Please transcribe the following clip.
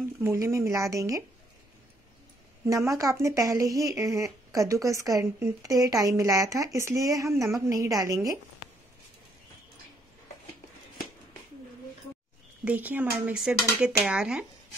मूली में मिला देंगे। नमक आपने पहले ही कद्दूकस करते टाइम मिलाया था, इसलिए हम नमक नहीं डालेंगे। देखिए हमारा मिक्सचर बनके तैयार है।